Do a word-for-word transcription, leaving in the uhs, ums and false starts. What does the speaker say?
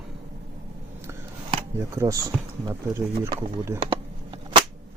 Якраз на перевірку буде.